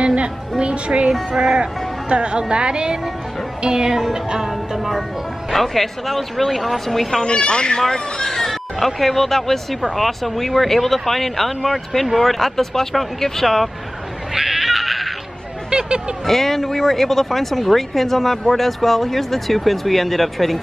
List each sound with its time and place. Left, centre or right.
0.0 s music: right
0.6 s speech: right
1.4 s speech: right
2.0 s speech: right
4.5 s speech: centre
7.2 s speech: left
7.9 s speech: centre
14.3 s a sound: centre
15.7 s a sound: right
16.3 s speech: centre